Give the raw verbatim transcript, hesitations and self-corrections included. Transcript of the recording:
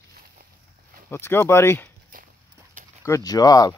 Let's go, buddy. Good job.